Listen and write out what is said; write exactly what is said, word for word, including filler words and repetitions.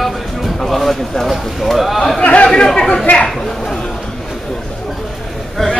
Alltså han har verkligen tränat för att klara det. Högre upp i kort.